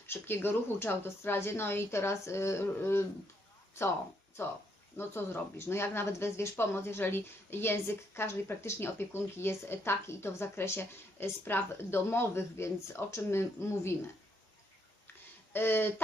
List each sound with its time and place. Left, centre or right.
0.1 s speech: left
4.4 s speech: left
15.5 s speech: left